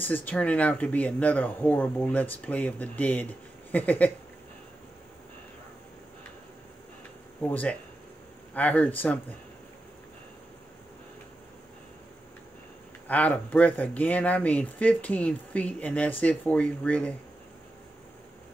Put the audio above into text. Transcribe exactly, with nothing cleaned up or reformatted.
Is turning out to be another horrible Let's Play of the Dead. What was that? I heard something. Out of breath again. I mean, fifteen feet and that's it for you, really?